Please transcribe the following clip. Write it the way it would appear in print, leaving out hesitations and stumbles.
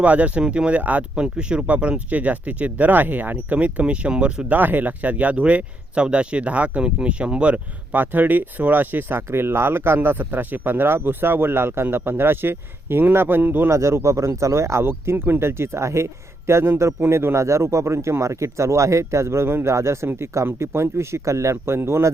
बाजार समितीमध्ये आज 2500 रुपयापर्यंतचे जास्तीचे दर आहे आणि कमीत कमी 100सुद्धा आहे, लक्षात घ्या. धुळे 1410, कमीत कमी 100. पाथर्डी 1600, साखरे लाल कांदा 1715, भुसावळ लाल कांदा 1500, हिंगणा पण 2000 रुपयापर्यंत चालू आहे. आवक 3 क्विंटलचीच आहे. त्यानंतर पुणे 2000 रुपयापर्यंतचे मार्केट चालू आहे. त्याचबरोबर बाजार समिती कामठी 2500, कल्याण पण 2000.